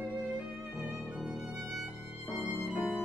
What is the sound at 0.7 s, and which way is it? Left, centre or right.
Music, centre.